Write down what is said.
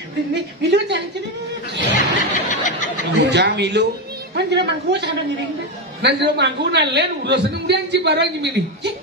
Ini milu cang sini. Ujang milu. Kan jero mangku saya ngiring. Nang jero mangku nah lén urus kemudian ci bareng ci mini. Cik,